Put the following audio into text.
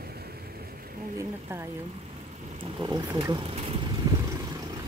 Uwi na tayo. Mag-uufuro.